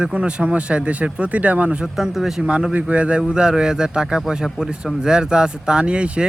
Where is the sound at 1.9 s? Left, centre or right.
Centre.